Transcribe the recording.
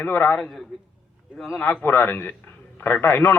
இது ஒரு ஆரஞ்சு இருக்குது. இது வந்து நாக்பூர் ஆரஞ்சு, கரெக்டாக? இன்னொன்று.